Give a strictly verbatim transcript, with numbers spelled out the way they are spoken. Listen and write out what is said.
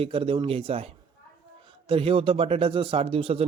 Acre देऊन घ्यायचं आहे. तर हे होतं बटाट्याचं साठ दिवसाचं.